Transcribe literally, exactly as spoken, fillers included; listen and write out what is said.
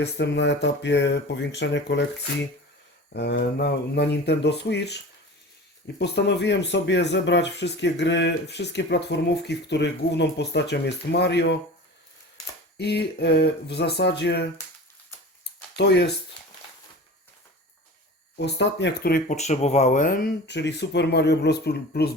Jestem na etapie powiększania kolekcji e, na, na Nintendo Switch i postanowiłem sobie zebrać wszystkie gry, wszystkie platformówki, w których główną postacią jest Mario, i e, w zasadzie to jest ostatnia, której potrzebowałem, czyli Super Mario Bros. Plus.